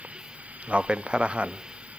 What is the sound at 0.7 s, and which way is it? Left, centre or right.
Speech, right.